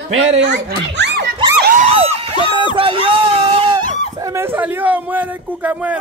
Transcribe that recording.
Espere. ¡Se me salió! ¡Se me salió! ¡Muere, Cuca, muere!